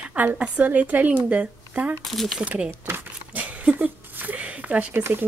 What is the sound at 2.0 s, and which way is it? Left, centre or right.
Speech, centre.